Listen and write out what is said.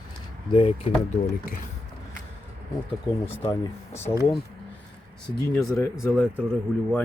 Деякі недоліки. Ну, в такому стані салон. Сидіння з електрорегулюванням.